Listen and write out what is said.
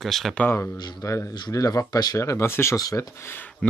Cacherai pas, je voulais l'avoir pas cher, et ben c'est chose faite.